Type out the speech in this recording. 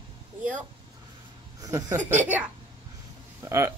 Yep.